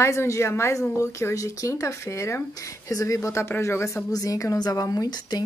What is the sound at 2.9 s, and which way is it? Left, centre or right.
Speech, left.